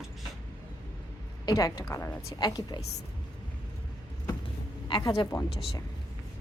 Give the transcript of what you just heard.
এটা একটা কালার আছে, একই প্রাইস 1050-এ।